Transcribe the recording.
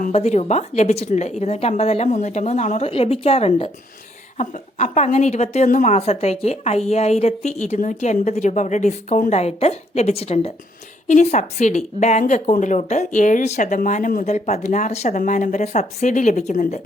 രൂപ ലഭിച്ചിട്ടുണ്ട്. 250 അല്ല, 350, 400 ലഭിക്കാറുണ്ട്. അപ്പം അങ്ങനെ 21 മാസത്തേക്ക് 5250 രൂപ അവിടെ ഡിസ്കൗണ്ടായിട്ട് ലഭിച്ചിട്ടുണ്ട്. ഇനി സബ്സിഡി, ബാങ്ക് അക്കൗണ്ടിലോട്ട് 7% മുതൽ 16% വരെ സബ്സിഡി ലഭിക്കുന്നുണ്ട്.